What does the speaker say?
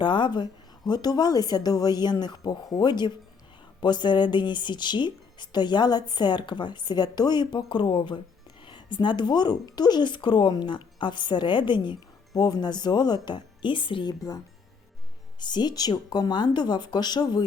Справи, готувалися до воєнних походів. Посередині Січі стояла церква Святої Покрови. Знадвору дуже скромна, а всередині повна золота і срібла. Січчю командував кошовий.